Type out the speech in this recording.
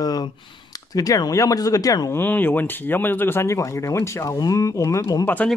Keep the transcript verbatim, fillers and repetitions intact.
这个电容，要么就是这个电容有问题，要么就这个三极管有点问题啊。我们我们我们把三极。